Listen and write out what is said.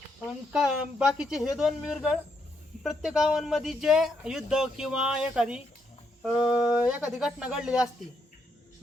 पण का बाकीचे हे दोन वीरगळ प्रत्येक गावांमध्ये जे युद्ध किंवा एखादी घटना घडलेली असती.